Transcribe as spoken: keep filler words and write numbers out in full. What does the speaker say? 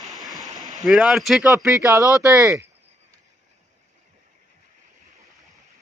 Mirad, chicos, picadote.